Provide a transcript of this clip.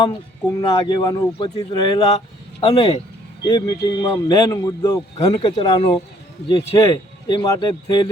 કુમના આગેવાનો ઉપસ્થિત રહેલા અને એ મિટિંગમાં મેન મુદ્દો ઘન કચરાનો જે છે એ માટે જ થયેલી.